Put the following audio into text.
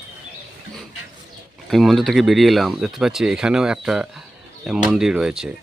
আমি মন্দির থেকে বেরিয়ে এলাম, দেখতে পাচ্ছি এখানেও একটা মন্দির রয়েছে।